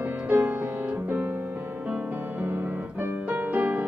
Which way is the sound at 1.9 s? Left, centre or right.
Right.